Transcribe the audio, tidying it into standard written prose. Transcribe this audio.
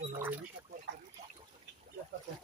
Ya está.